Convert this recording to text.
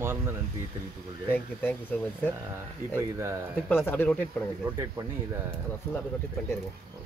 மார்ந்த நன்றியை தெரிவித்துக் கொள்கிறேன். Thank you, thank you so much sir. இப்போ இதை பிக் பண்ணலாம் சார். அப்படியே ரொட்டேட் பண்ணுங்க சார். ரொட்டேட் பண்ணி இதை ஃபுல்லாக அப்படியே ரொட்டேட் பண்ணிட்டே இருங்க.